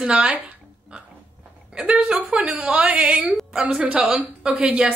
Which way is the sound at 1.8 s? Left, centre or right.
Right.